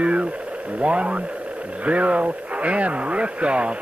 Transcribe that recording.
2, 1, 0, and liftoff.